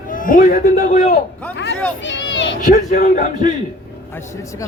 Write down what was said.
뭐 해야 된다고요? 감시요. 실시간 감시. 아, 실시간.